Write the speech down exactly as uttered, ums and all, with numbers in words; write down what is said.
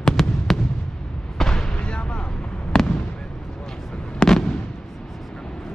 Piglia la mamma.